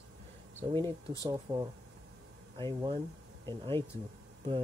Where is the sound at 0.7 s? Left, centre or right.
Centre.